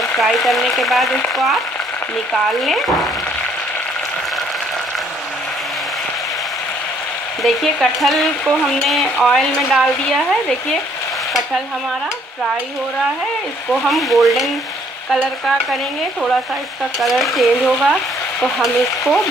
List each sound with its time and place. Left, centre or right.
0.2 s speech: centre
2.3 s speech: centre
7.4 s speech: centre
13.8 s speech: centre
17.0 s speech: centre